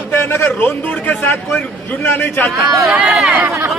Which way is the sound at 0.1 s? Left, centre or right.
Left.